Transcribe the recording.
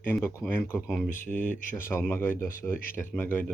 Emco kombisi işə salma qaydası, işlətmə qaydası.